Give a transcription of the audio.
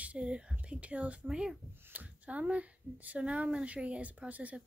Did pigtails for my hair. So now I'm gonna show you guys the process of